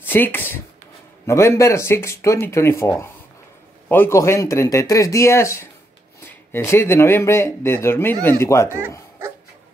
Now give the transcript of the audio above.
6 November 6, 2024. Hoy cogen 33 días, el 6 de noviembre de 2024.